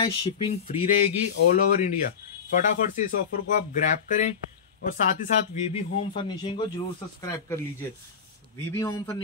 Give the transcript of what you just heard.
Shipping free रहेगी all over India. फटाफट से इस ऑफर को आप ग्रैब करें और साथ ही साथ VB home furnishing को जरूर सब्सक्राइब कर लीजिए। VB home furnishing.